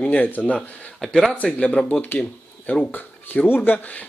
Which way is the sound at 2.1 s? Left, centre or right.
Left.